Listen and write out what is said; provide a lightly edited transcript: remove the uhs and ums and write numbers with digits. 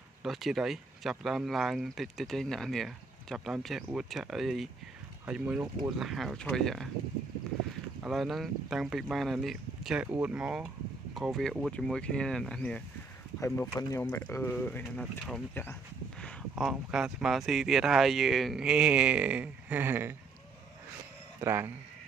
ដោះជាតិអីចាប់ដើមឡើងតិចតិចឯអ្នកនេះចាប់ដើមចេះអួតចេះអីហើយមួយនោះអួតសាហាវឆុយឥឡូវហ្នឹងតាំងពីបានអានេះចេះអួតមកក៏វាអួតជាមួយគ្នាអ្នកនេះហើយមើលហ្វិនខ្ញុំអើយអាណិតឆុំចាអងផ្កាស្មៅស៊ីទៀតហើយយើងហេត្រាំង។